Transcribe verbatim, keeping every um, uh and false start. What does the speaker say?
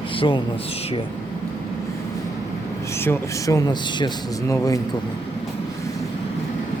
Що у нас ще? Що, що у нас ще з новенького?